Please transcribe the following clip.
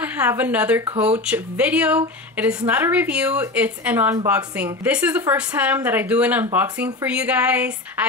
I have another Coach video. It is not a review, it's an unboxing. This is the first time that I do an unboxing for you guys. I